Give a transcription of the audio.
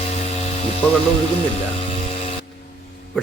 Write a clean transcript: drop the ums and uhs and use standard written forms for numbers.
ഇപ്പോൾ വെള്ളം ഒഴുകുന്നില്ല.